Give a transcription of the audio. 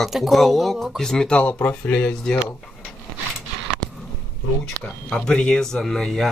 Такой уголок из металлопрофиля я сделал. Ручка обрезанная.